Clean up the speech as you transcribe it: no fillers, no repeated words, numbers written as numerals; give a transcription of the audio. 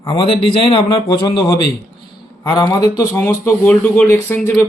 আমাদের ডিজাইন আপনার পছন্দ হবেই। আর আমাদের তো সমস্ত gold two gold এক্সচেঞ্জের।